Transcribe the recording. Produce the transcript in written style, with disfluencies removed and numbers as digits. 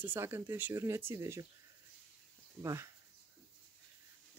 Sakant, tai aš jau ir neatsivežiau. Va.